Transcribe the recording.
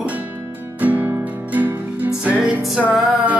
Take time.